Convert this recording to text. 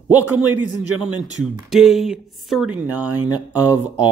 Welcome, ladies and gentlemen, to day 39 of